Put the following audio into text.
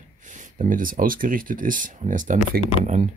damit es ausgerichtet ist. Und erst dann fängt man an,